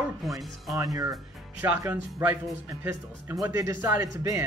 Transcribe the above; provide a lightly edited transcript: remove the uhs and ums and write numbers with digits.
Points on your shotguns, rifles, and pistols. And what they decided to ban